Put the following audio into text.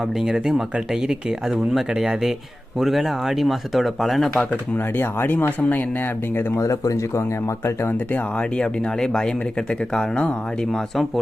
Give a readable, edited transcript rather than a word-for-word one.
அப்படிங்கிறது மக்கள்கிட்ட இருக்குது. அது உண்மை கிடையாது. ஒருவேளை ஆடி மாதத்தோட பலனை பார்க்கறதுக்கு முன்னாடி ஆடி மாதம்னா என்ன அப்படிங்கிறத முதல்ல புரிஞ்சுக்கோங்க. மக்கள்கிட்ட வந்துட்டு ஆடி அப்படின்னாலே பயம் இருக்கிறதுக்கு காரணம் ஆடி மாதம்.